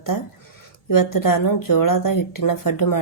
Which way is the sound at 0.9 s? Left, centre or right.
Left.